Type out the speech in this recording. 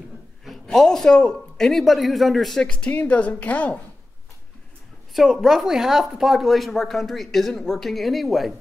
Also, anybody who's under 16 doesn't count. So roughly half the population of our country isn't working anyway.